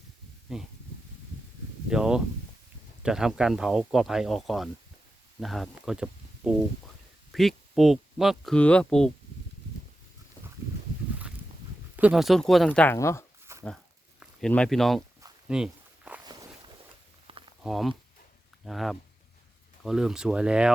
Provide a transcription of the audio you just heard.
นี่ เดี๋ยว จะทำการเผากอไผ่ออกก่อน นะครับ ก็จะปลูก พริกปลูกมะเขือปลูก พืชผักสวนครัวต่างๆเนาะ เห็นไหมพี่น้องนี่ หอม นะครับ ก็เริ่มสวยแล้ว